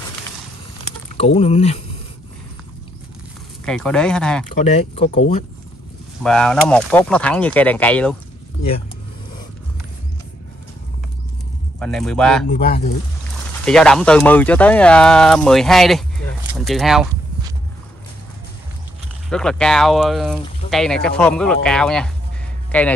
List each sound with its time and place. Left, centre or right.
1.1 s speech: centre
3.6 s speech: centre
4.9 s speech: centre
6.2 s speech: centre
11.8 s speech: centre
12.4 s speech: left
13.7 s speech: centre
19.2 s speech: centre